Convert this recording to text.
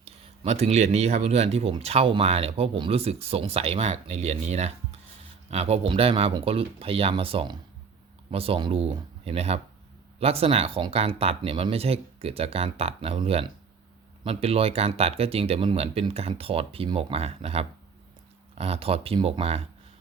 มาถึงเหรียญนี้ครับเพื่อนๆที่ผมเช่ามาเนี่ยเพราะผมรู้สึกสงสัยมากในเหรียญนี้นะ พอผมได้มาผมก็พยายามมาส่องดูเห็นไหมครับ ลักษณะของการตัดเนี่ยมันไม่ใช่เกิดจากการตัดนะเพื่อนๆมันเป็นรอยการตัดก็จริงแต่มันเหมือนเป็นการถอดพิมพ์ออกมานะครับ ถอดพิมพ์ออกมา